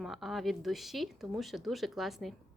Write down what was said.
А від душі, тому що дуже класний.